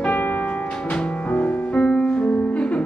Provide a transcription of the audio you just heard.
(no speech)